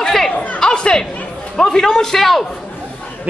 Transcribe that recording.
Aufstehen! Aufstehen! Wirf ihn um und steh auf!